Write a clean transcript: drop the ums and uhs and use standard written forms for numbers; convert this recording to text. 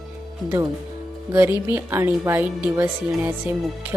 2. गरिबी आणि वाईट दिवस येण्याचे मुख्य.